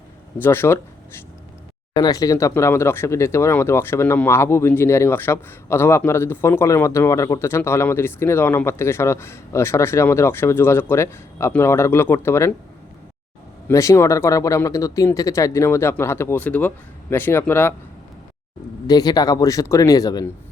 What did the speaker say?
যশোর। এখানে আসলে কিন্তু আপনারা আমাদের ওয়ার্কশপটি দেখতে পারেন। আমাদের ওয়ার্কশপের নাম মাহবুব ইঞ্জিনিয়ারিং ওয়ার্কশপ। অথবা আপনারা যদি ফোন কলের মাধ্যমে অর্ডার করতে চান, তাহলে আমাদের স্ক্রিনে দেওয়া নাম্বার থেকে সরাসরি আমাদের ওয়ার্কশপে যোগাযোগ করে আপনারা অর্ডারগুলো করতে পারেন। মেশিন অর্ডার করার পরে আমরা কিন্তু 3 থেকে 4 দিনের মধ্যে আপনার হাতে পৌঁছে দেবো। মেশিন আপনারা দেখে টাকা পরিশোধ করে নিয়ে যাবেন।